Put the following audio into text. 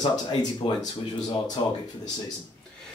Up to 80 points, which was our target for this season.